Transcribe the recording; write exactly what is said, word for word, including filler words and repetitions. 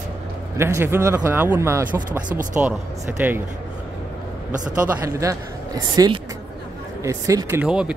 اللي إحنا شايفينه ده أنا كنت أول ما شفته بحسبه ستارة ستاير، بس اتضح ان ده السلك، السلك اللي هو.